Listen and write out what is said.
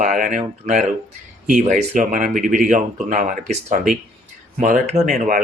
బాగానే ఉంటున్నారు. ఈ వయసులో మనం విడివిడిగా ఉంటున్నాం అనిపిస్తోంది. మొదట్లో నేను వాళ్ళ